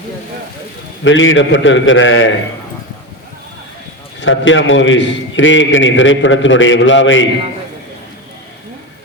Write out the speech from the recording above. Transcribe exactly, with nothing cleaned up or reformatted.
வெளியிடப்பட்டிருக்கிற Sathya movies இதயக்கனி திரைப்படத்தினுடைய விழாவை.